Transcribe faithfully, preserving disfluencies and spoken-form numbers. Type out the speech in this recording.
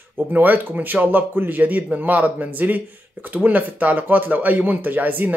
وبنوعدكم إن شاء الله بكل جديد من معرض منزلي. اكتبوا لنا في التعليقات لو أي منتج عايزين.